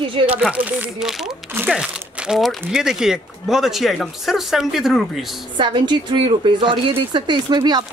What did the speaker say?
कीजिएगा बिल्कुल भी वीडियो को, ठीक है। और ये देखिए बहुत अच्छी आइटम, सिर्फ 73 रुपीज। 73 रुपीज। और ये देख सकते हैं इसमें भी आपको।